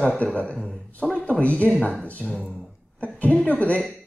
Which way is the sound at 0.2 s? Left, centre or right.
Left.